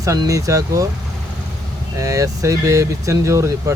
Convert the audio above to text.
Sunny Chacko, SI Babychan George.